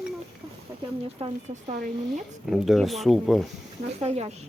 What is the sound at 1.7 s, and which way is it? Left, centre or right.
Speech, right.